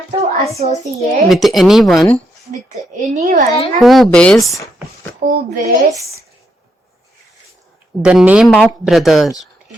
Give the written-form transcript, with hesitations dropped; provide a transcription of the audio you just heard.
To associate with anyone with anyone who bears who bears the name of brother.